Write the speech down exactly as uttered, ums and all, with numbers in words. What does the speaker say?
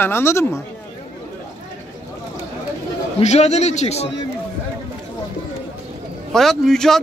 Yani anladın mı? Mücadele edeceksin. Hayat mücadele.